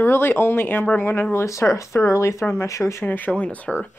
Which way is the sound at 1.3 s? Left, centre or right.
Left.